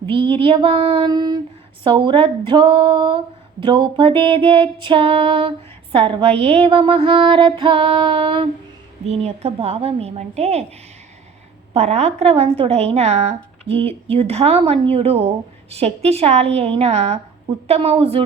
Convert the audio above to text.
వీర్యవాన్ సౌరధ్రో ద్రౌపదేదేచ్ఛ సర్వ ఏవ మహారథ. దీని యొక్క భావం ఏమంటే, పరాక్రమవంతుడైన యుధామన్యుడు, శక్తిశాలి అయిన ఉత్తమౌజుడు.